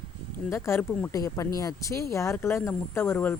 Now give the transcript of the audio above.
இந்த கருப்பு முட்டையை பண்ணியாச்சு. யாருக்கெல்லாம் இந்த முட்டை வறுவல்